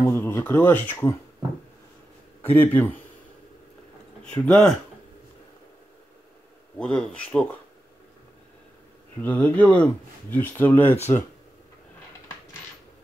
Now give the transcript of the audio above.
Вот эту закрывашечку крепим сюда. Вот этот шток сюда заделаем. Здесь вставляется.